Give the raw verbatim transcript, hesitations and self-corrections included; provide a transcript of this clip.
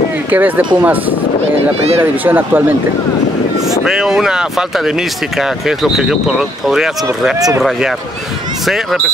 ¿Y qué ves de Pumas en la primera división actualmente? Veo una falta de mística, que es lo que yo podría subrayar. Se